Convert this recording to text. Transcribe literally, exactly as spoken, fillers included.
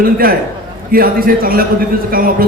विनंती आहे की अतिशय चांगल्या पद्धतीचं काम आपलं.